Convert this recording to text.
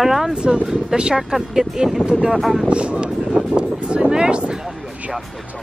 Around so the shark can't get in into the swimmers.